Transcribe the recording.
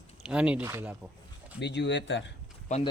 આની ડિટેલ આપો. બીજું વેતર, 15.